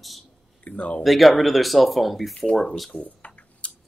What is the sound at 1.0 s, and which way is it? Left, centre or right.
Speech, centre.